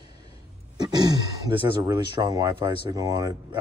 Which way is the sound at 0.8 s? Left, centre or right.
Centre.